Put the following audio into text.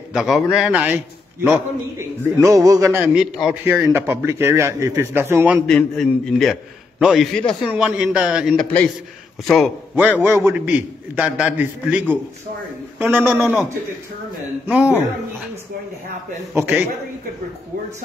The governor and I. You have a meeting. No, we're gonna meet out here in the public area if he doesn't want in there. No, if he doesn't want in the place, so where would it be? That is legal. Sorry. No. To determine No. where a meeting's going to happen. Okay. Or whether you could record.